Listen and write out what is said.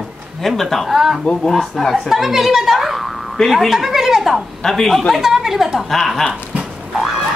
એમ બતાવો. બહુ બહુ મસ્ત લાગશે. તમે પેલી બતાવો. પેલી. તમે પેલી બતાવો. હા, પેલી. તમે પેલી બતાવો. હા હા.